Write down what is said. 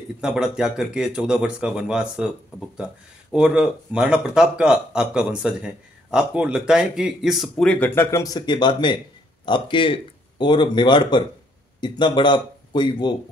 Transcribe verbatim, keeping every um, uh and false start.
इतना बड़ा त्याग करके चौदह वर्ष का वनवास भुगता और महाराणा प्रताप का आपका वंशज है। आपको लगता है कि इस पूरे घटनाक्रम के बाद में आपके और मेवाड़ पर इतना बड़ा कोई वो?